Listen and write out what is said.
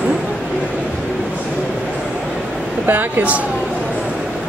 The back is